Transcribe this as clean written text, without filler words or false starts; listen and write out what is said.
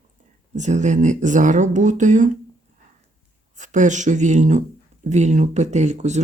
Зелений за роботою. В першу вільну петельку.